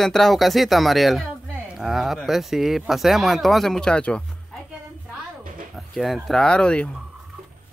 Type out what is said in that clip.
Entrar a su casita, Mariela. Ah, pues sí, pasemos entonces, muchachos. Hay que entrar. Hay que entrar, dijo.